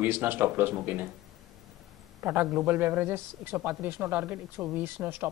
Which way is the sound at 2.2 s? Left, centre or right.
Right.